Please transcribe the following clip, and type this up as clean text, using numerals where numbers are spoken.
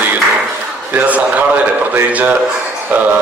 ഇതിന്റെ സംഘാടകരെ, പ്രത്യേകിച്ച്.